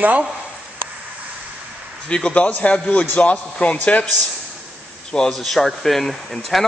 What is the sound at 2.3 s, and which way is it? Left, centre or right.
A man's voice, left.